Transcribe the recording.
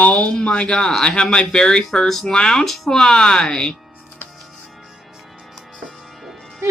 Oh my god, I have my very first Loungefly!